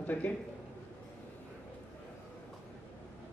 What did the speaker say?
¿Hasta qué?